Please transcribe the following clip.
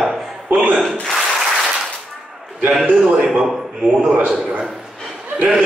1 2 എന്ന് പറയുമ്പോ 3 പ്രാവശ്യം അടിക്കണേ. 2.